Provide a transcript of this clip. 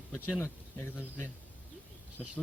Відпочинок, як завжди. Шашлик.